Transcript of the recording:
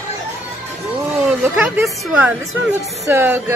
Ooh, look at this one. This one looks so good.